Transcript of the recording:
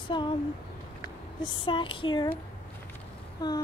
This sack here.